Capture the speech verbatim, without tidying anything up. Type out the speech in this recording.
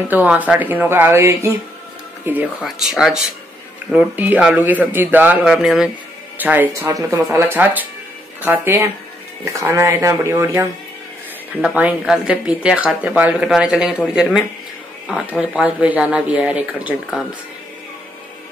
तो वहाँ साढ़े तीन का आ गई है कि ये देखो आज आज रोटी, आलू की सब्जी, दाल और अपने हमें छाछ, छाछ में तो मसाला छाछ खाते हैं। ये खाना है इतना बढ़िया बढ़िया, ठंडा पानी निकालते पीते हैं, खाते हैं। बाल भी कटवाने चलेंगे थोड़ी देर में। हाँ तो मुझे पाँच बजे जाना भी है यार एक अर्जेंट काम से।